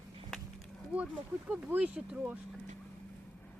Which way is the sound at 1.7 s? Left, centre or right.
Right.